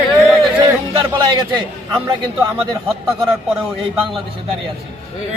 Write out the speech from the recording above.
সেই হুঙ্কার পালায় গেছে। আমরা কিন্তু আমাদের হত্যা করার পরেও এই বাংলাদেশে দাঁড়িয়ে আছি।